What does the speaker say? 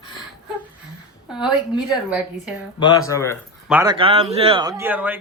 હવે એક મિરર બાકી છે. બસ, હવે મારે કામ છે, 11 વાગે.